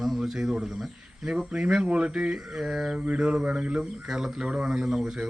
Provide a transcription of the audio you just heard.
നമ്മൾ ചെയ്തു കൊടുക്കുന്നത്. ഇനിയിപ്പോൾ പ്രീമിയം ക്വാളിറ്റി വീടുകൾ വേണമെങ്കിലും കേരളത്തിൽ എവിടെ വേണമെങ്കിലും നമുക്ക് ചെയ്ത്.